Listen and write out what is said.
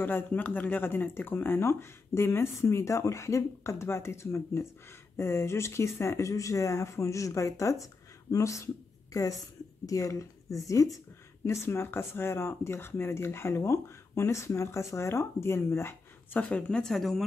على هذا المقدار اللي غادي نعطيكم أنا. دائما السميده والحليب قد بعطيتهم البنات. جوج كيسان، جوج بيضات، نص كاس ديال الزيت، نصف معلقه صغيرة ديال الخميره ديال الحلوى، ونصف معلقه صغيرة ديال الملح. صافي البنات، هادو هما.